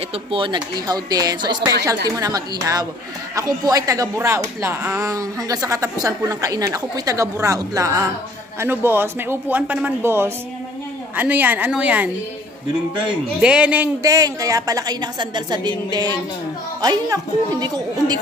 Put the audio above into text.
Ito po, nag-ihaw din. So, specialty mo na mag-ihaw. Ako po ay taga-Buraot laang. Hanggang sa katapusan po ng kainan, ako po ay taga-Buraot laang. Ano, boss? May upuan pa naman, boss. Ano yan? Ano yan? Dinengdeng. Denengdeng. Kaya pala kayo nakasandal sa dingding. Ay, naku. Hindi ko